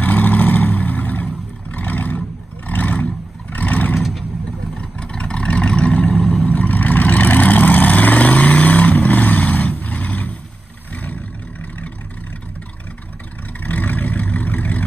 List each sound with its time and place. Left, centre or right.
0.0 s vehicle: left
3.9 s vehicle: centre
4.7 s vehicle: left
13.6 s vehicle: left